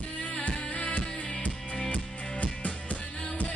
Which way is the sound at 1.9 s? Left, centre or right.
Left.